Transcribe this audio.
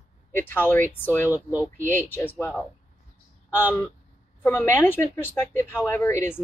It tolerates soil of low pH as well. From a management perspective, however, it is